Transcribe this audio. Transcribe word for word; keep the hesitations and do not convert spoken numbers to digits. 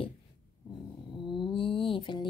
นี่เฟลลี่